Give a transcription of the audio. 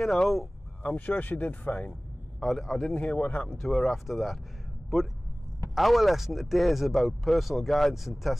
I'm sure she did fine. I didn't hear what happened to her after that. But our lesson today is about personal guidance and